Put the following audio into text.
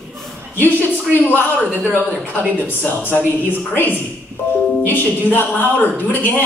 You should scream louder than they're over there cutting themselves. I mean, he's crazy. You should do that louder. Do it again.